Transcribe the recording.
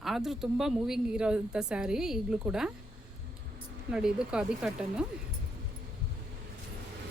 ಆದರೂ ತುಂಬ ಮೂವಿಂಗ್ ಇರೋವಂಥ ಸ್ಯಾರಿ ಈಗಲೂ ಕೂಡ. ನೋಡಿ, ಇದು ಖಾದಿ ಕಾಟನ್ನು.